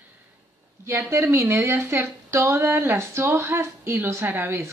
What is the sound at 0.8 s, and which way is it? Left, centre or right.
A woman's voice, right.